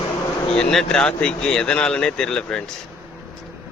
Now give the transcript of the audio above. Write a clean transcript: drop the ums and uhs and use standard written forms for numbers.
என்ன டிராஃபிக், எதனாலனே தெரியல ஃப்ரெண்ட்ஸ்.